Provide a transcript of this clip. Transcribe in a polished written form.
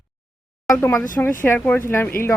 তোমাদের সঙ্গে শেয়ার করেছিলাম এই।